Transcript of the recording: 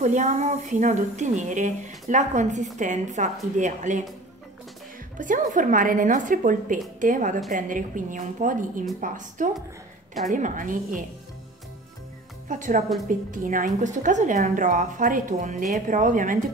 Mescoliamo fino ad ottenere la consistenza ideale. Possiamo formare le nostre polpette. Vado a prendere quindi un po' di impasto tra le mani e faccio la polpettina. In questo caso le andrò a fare tonde, però ovviamente